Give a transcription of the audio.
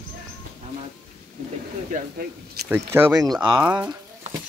តិចឈើវិញល្អ។